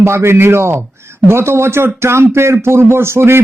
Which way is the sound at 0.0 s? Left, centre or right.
Right.